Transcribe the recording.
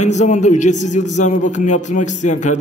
Aynı zamanda ücretsiz yıldızname bakımı yaptırmak isteyen kardeşlerim